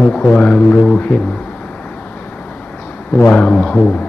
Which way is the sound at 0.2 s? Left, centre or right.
Left.